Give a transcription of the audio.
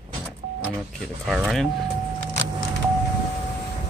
I'm gonna keep the car running.